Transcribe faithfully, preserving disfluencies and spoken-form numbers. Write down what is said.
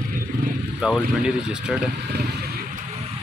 Rawalpindi registered है।